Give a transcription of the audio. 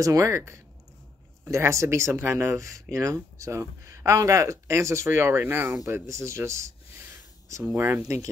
Doesn't work. There has to be some kind of, you know, so I don't got answers for y'all right now, but this is just somewhere I'm thinking.